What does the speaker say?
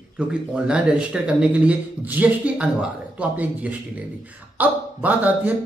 क्योंकि online register करने के लिए जीएसटी अनिवार्य है, तो आपने एक जीएसटी ले ली। अब बात आती है।